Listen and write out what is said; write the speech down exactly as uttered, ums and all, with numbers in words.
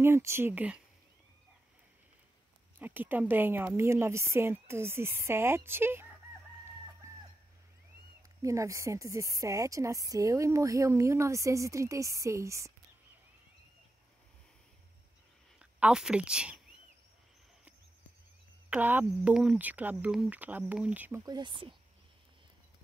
Antiga. Aqui também, ó, mil novecentos e sete. mil novecentos e sete nasceu e morreu em mil novecentos e trinta e seis. Alfred Klabund, Klabund, Klabund, uma coisa assim.